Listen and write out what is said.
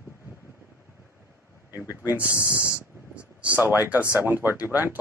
In between cervical seventh vertebra and